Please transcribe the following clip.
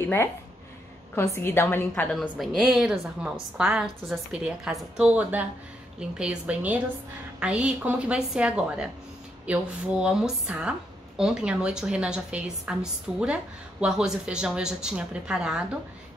Né? Consegui dar uma limpada nos banheiros, arrumar os quartos, aspirei a casa toda, limpei os banheiros. Aí, como que vai ser agora? Eu vou almoçar. Ontem à noite o Renan já fez a mistura, o arroz e o feijão eu já tinha preparado.